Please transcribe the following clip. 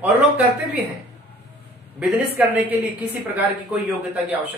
और लोग करते भी हैं। बिजनेस करने के लिए किसी प्रकार की कोई योग्यता की आवश्यकता।